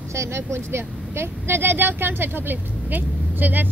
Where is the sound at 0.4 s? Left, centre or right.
Right.